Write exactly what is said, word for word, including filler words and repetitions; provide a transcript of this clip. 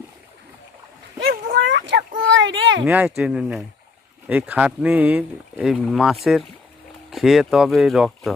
এই বড়টা কই রে? নেয়, টেনে নেয়। এই খাটনির এই মাছের খেয়ে তবে এই রক্ত।